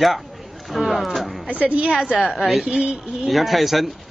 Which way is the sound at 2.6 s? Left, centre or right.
Right.